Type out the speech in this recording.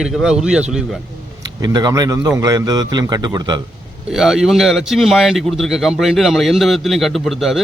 எடுக்கிறதா உறுதியாக சொல்லியிருக்காங்க. இந்த கம்ப்ளைண்ட் வந்து உங்களை எந்த விதத்திலும் கட்டுப்படுத்தாது. இவங்க லட்சுமி மாயாண்டி கொடுத்துருக்க கம்ப்ளைண்ட் நம்மளை எந்த விதத்திலையும் கட்டுப்படுத்தாது.